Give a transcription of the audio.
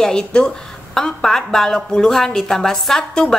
Yaitu 4 balok puluhan ditambah 1